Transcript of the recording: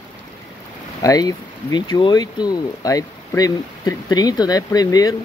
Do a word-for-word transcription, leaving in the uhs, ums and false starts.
Aí vinte e oito, aí trinta, né? Primeiro.